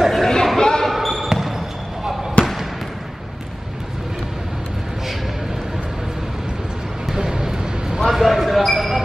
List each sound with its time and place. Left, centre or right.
0.0 s a sound: centre
0.6 s basketball bounce: left
0.8 s basketball bounce: centre
2.4 s basketball bounce: left
7.1 s vehicle: centre
8.1 s a sound: centre